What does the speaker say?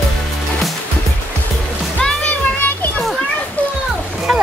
Mommy, we're making a whirlpool!